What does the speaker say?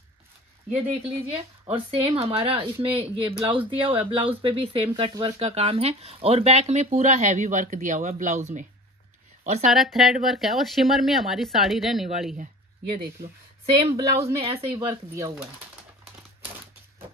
ये देख लीजिए। और सेम हमारा इसमें ये ब्लाउज दिया हुआ है, ब्लाउज पे भी same cut work का काम है और बैक में पूरा हैवी वर्क दिया हुआ है ब्लाउज में, और सारा थ्रेड वर्क है और शिमर में हमारी साड़ी रहने वाली है। ये देख लो, सेम ब्लाउज में ऐसे ही वर्क दिया हुआ है।